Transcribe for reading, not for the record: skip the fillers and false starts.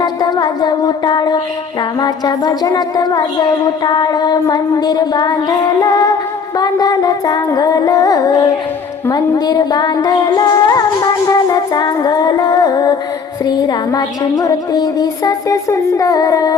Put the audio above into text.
वाजवू टाळ, रामाच्या भजनात वाजवू टाळ. मंदिर बांधलं बांधलं चांगलं, मंदिर बांधलं बांधलं चांगलं, श्रीरामाची मूर्ती दिसते सुंदर.